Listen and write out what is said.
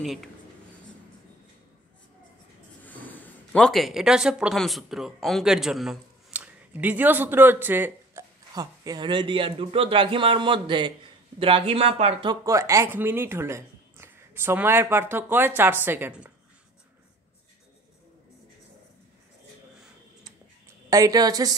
Minute. ওকে, এটা হচ্ছে প্রথম সূত্র অঙ্কের জন্য। দ্বিতীয় সূত্র হচ্ছে দুটো দ্রাঘিমার মধ্যে দ্রাঘিমা পার্থক্য 1 মিনিট হলে সময়ের পার্থক্য হয় 4 সেকেন্ড। এইটা হচ্ছে।